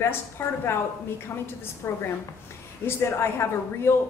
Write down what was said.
Best part about me coming to this program is that I have a real